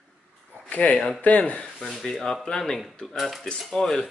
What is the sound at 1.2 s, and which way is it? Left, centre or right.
Speech, left.